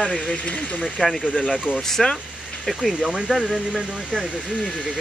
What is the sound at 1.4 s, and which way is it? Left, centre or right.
Speech, centre.